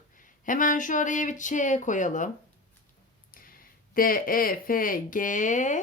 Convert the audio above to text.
Hemen şu araya bir Ç koyalım. D, E, F, G.